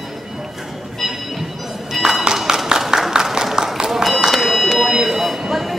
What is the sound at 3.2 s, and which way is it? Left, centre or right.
Run, centre.